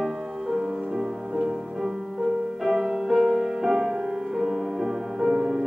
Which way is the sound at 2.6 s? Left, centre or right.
Centre.